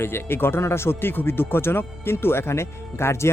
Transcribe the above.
যায়। এই ঘটনাটা সত্যিই খুবই দুঃখজনক, কিন্তু এখানে গার্জিয়ান।